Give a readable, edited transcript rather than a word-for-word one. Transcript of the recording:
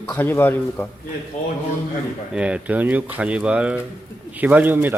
카니발입니까? 예, 더 뉴 카니발. 예, 더 뉴 카니발 휘발유입니다.